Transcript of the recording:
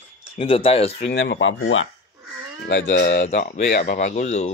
Need to tie a string then Papa pull ah. Like the dog. Wait ah, Papa go to.